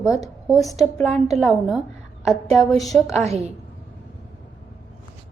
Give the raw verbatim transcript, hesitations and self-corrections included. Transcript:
Host plant लावणं अत्यावश्यक आहे.